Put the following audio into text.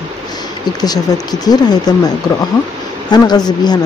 اكتشافات كتير هيتم إجراءها هنغذي بيها.